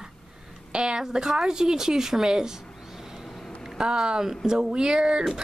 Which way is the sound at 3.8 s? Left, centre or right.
Right.